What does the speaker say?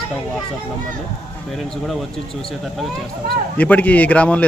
WhatsApp నెంబర్లు parents కూడా వచ్చి చూసేటట్లుగా చేస్తాం సార్. ఇప్పటికీ ఈ గ్రామంలో.